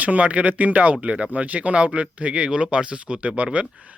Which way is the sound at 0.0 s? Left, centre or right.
Right.